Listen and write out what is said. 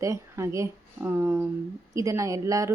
ಹಾಗೆ ಇದನ್ನು ಎಲ್ಲರೂ.